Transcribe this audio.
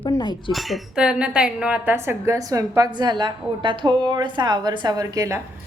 पण नाही चिकटत. तर ना ताईंनो, आता सगळं स्वयंपाक झाला, ओटा थोडासा आवरसावर केला.